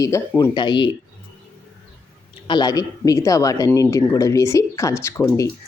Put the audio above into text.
ఉంటాయి. అలాగే మిగతా వాటన్నింటిని కూడా వేసి కాల్చుకోండి.